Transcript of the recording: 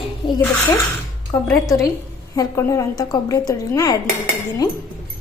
ಈಗ ಇದಕ್ಕೆ ಕೊಬ್ಬರಿ ತುರಿ, ಹೆರ್ಕೊಂಡಿರುವಂಥ ಕೊಬ್ಬರಿ ತುರಿನ ಆ್ಯಡ್ ಮಾಡ್ತಿದ್ದೀನಿ.